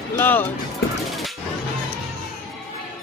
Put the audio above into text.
Lord.